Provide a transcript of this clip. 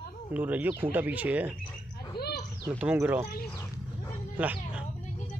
दूर रहियो, खूंटा पीछे है। तुम गिरो। ला।